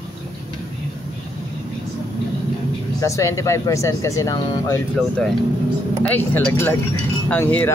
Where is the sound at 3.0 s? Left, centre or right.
Centre.